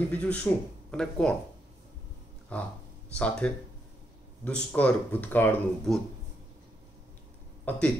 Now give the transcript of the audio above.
બીજું શું અને કોણ? હા, સાથે દુષ્કર ભૂતકાળનું ભૂત, અતીત.